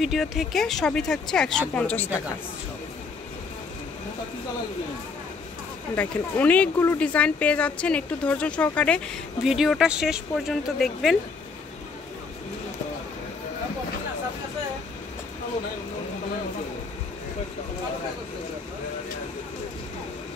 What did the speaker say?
Video থেকে সবই থাকছে 150 টাকা। দেখেন অনেকগুলো ডিজাইন পেয়ে যাচ্ছেন, একটু ধৈর্য সহকারে ভিডিওটা শেষ পর্যন্ত দেখবেন।